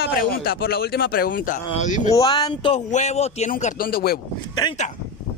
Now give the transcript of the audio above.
Pregunta, por la última pregunta. Ah, dime. ¿Cuántos huevos tiene un cartón de huevo? 30.